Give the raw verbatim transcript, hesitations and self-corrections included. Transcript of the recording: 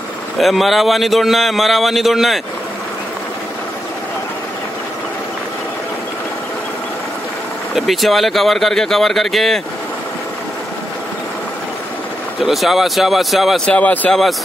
ए, मरा हुआ नहीं दौड़ना है, मरा हुआ नहीं दौड़ना है। ए, पीछे वाले कवर करके, कवर करके। चलो शाबाश शाबाश शाबाश शाबाश शाबाश।